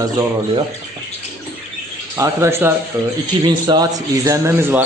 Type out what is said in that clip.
Zor oluyor. Arkadaşlar, 2000 saat izlenmemiz var.